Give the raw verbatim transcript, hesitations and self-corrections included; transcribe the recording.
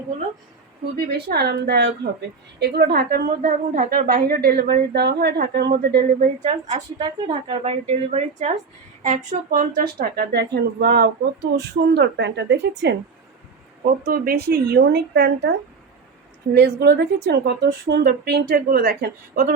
গুলো খুবই বেশি আরামদায়ক হবে। এগুলো ঢাকার মধ্যে এবং ঢাকার বাইরে ডেলিভারি দেওয়া হয়। ঢাকার মধ্যে ডেলিভারি চার্জ আশি টাকা, ঢাকার বাইরে ডেলিভারি চার্জ একশো পঞ্চাশ টাকা। দেখেন ওয়াও, কত সুন্দর প্যান্টটা, দেখেছেন কত বেশি ইউনিক প্যান্টটা। লেসগুলো দেখেছেন কত সুন্দর, প্রিন্টেরগুলো দেখেন কত।